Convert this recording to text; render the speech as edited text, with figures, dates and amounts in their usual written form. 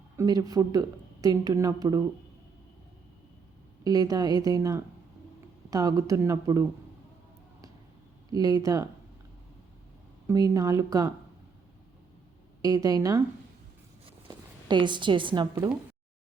మీరు ఫుడ్ తింటున్నప్పుడు లేదా ఏదైనా తాగుతున్నప్పుడు లేదా మీ నాలుక ఏదైనా టేస్ట్ చేసినప్పుడు.